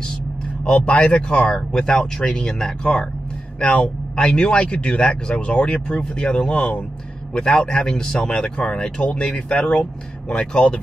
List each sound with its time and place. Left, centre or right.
0.7 s speech: left